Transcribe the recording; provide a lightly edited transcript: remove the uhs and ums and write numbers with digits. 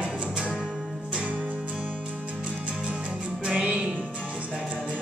And you pray just like a little.